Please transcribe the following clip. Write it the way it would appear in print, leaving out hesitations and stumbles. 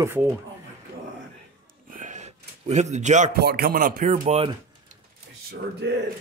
Beautiful. Oh my God. We hit the jackpot coming up here, bud. I sure did.